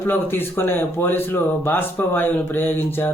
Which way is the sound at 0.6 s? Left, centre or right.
Left.